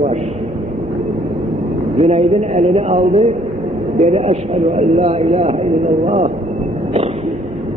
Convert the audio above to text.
Var. Cüneyd'in elini aldı, dedi: "Eşhedü en la ilahe illallah."